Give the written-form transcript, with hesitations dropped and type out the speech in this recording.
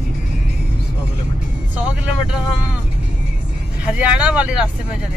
100 kilometre. 100 kilometre हम हरियाणा वाले रास्ते में चले।